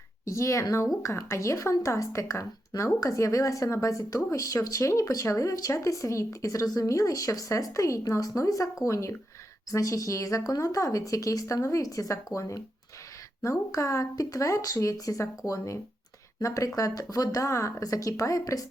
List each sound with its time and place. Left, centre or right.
0.3 s a woman's voice: left